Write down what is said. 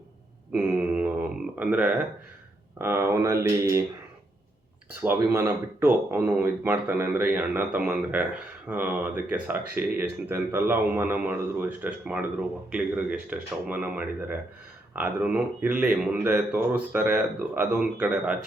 ಅಂದರೆ ಅವನಲ್ಲಿ ಸ್ವಾಭಿಮಾನ ಬಿಟ್ಟು ಅವನು ಇದು ಮಾಡ್ತಾನೆ ಅಂದರೆ ಈ ಅಣ್ಣ ತಮ್ಮಂದರೆ ಅದಕ್ಕೆ ಸಾಕ್ಷಿ. ಎಷ್ಟೆಂತೆಲ್ಲ ಅವಮಾನ ಮಾಡಿದ್ರು, ಎಷ್ಟೆಷ್ಟು ಮಾಡಿದ್ರು, ಒಕ್ಕಲಿಗರಿಗೆ ಎಷ್ಟೆಷ್ಟು ಅವಮಾನ ಮಾಡಿದ್ದಾರೆ. ಆದ್ರೂ ಇರಲಿ, ಮುಂದೆ ತೋರಿಸ್ತಾರೆ. ಅದೊಂದು ಕಡೆ.